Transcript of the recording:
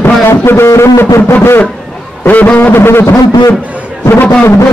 আজকে যে উন্নতির পথে এই বাংলাদেশের শান্তির সুবাতাস।